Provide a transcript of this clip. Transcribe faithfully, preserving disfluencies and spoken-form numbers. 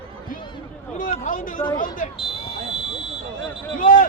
은호야 가운데, 은호 가운데. 유한.